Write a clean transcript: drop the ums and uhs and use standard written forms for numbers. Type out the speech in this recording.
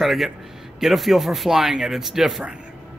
Try to get a feel for flying it. It's different.